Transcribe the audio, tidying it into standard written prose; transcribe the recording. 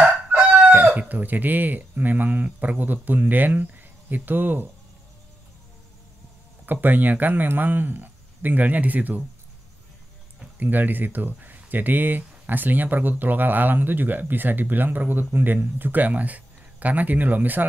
Kayak gitu. Jadi memang perkutut punden itu kebanyakan memang tinggalnya di situ. Tinggal di situ. Jadi aslinya perkutut lokal alam itu juga bisa dibilang perkutut punden juga, Mas. Karena gini loh, misal